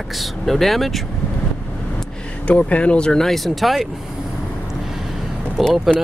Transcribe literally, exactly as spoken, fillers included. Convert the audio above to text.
No damage. Door panels are nice and tight. We'll open up.